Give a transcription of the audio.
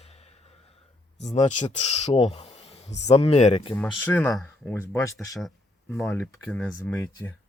Значить, що? З Америки машина. Ось, бачите, ще наліпки не змиті.